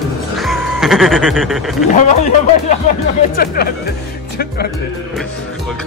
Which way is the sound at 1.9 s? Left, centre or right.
Centre.